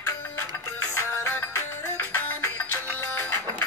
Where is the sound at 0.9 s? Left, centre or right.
Left.